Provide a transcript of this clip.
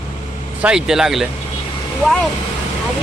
साहित्य लागलं. वायर.